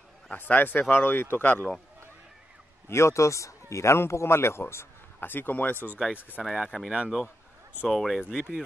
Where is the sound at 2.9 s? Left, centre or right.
Left.